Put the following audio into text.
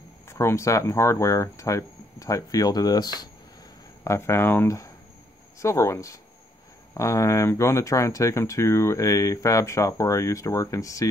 Chrome satin hardware type feel to this, I found silver ones. I'm going to try and take them to a fab shop where I used to work and see